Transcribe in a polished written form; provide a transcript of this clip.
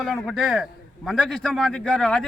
అనుకుంటే మందకృష్ణ మాదిగ గారు.